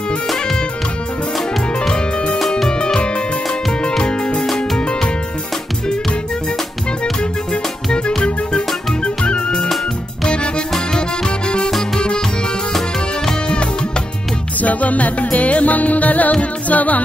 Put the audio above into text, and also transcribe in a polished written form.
උත්සව මැද්දේ මංගල උත්සවම්.